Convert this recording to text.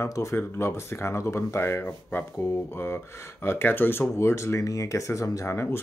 तो फिर वापस सिखाना तो बनता है। आपको क्या choice of words लेनी है, कैसे समझाना है, उस।